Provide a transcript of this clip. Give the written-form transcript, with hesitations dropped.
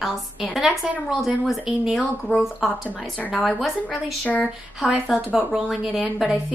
else in. The next item rolled in was a nail growth optimizer. Now I wasn't really sure how I felt about rolling it in, but I feel